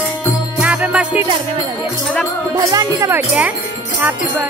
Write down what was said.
यहाँ पे मस्ती करने में लगे, मतलब भगवान जी का बर्थडे है, हैप्पी।